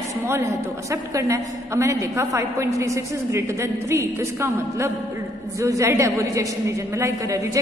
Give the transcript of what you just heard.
Small है तो accept करना है। अब मैंने देखा 5.36 is greater than 3, तो इसका मतलब जो z है वो रिजेक्शन रीजन में लाई कर रहा है।